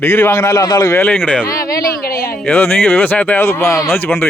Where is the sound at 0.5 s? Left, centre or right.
Left.